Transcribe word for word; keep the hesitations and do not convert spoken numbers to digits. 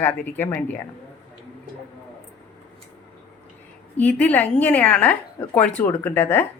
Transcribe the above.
ആകാതിരിക്കാൻ വേണ്ടിയാണ്. ഇതിലെങ്ങനെയാണ് കുഴച്ച് കൊടുക്കേണ്ടത്.